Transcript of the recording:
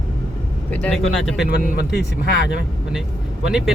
นี่ก็น่าจะเป็นวันที่ 15 ใช่ไหมวันนี้ วันนี้เป็น